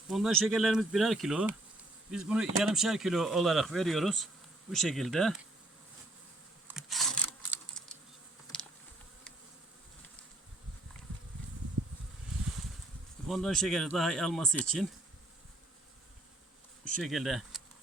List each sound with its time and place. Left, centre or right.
0.1 s speech: centre
6.7 s a sound: centre
13.2 s speech: centre
17.0 s speech: centre